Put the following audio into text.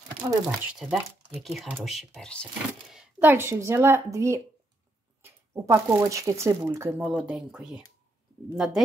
Ну, ви бачите, да? Які хороші персики. Далі взяла дві упаковочки цибульки молоденької. На